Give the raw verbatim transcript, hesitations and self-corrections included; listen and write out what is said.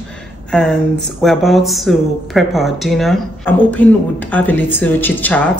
And we're about to prep our dinner. I'm hoping we'd have a little chit chat.